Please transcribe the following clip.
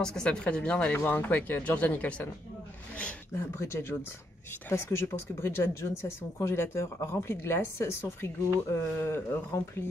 Pense que ça me ferait du bien d'aller boire un coup avec Georgia Nicholson. Bridget Jones. Parce que je pense que Bridget Jones a son congélateur rempli de glace, son frigo rempli.